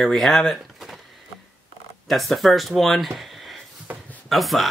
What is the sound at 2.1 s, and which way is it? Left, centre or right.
Speech, centre.